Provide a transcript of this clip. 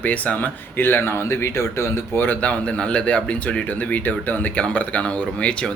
பேசாமல் இல்லை நான் வந்து வீட்டை விட்டு வந்து போகிறது தான் வந்து நல்லது அப்படின்னு சொல்லிட்டு வந்து வீட்டை விட்டு வந்து கிளம்புறதுக்கான ஒரு முயற்சியை.